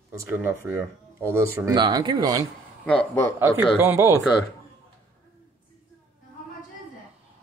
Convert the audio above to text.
That's good enough for you. All this for me. No, I'm keep going. No, but okay. I'll keep going both. Okay. How much is it?